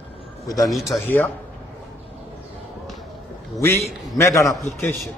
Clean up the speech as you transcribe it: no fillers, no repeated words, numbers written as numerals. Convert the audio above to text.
With Anita here. We made an application.